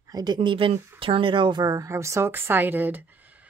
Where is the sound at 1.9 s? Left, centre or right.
Right.